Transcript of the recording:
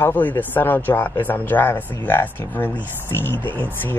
Hopefully the sun will drop as I'm driving so you guys can really see the interior.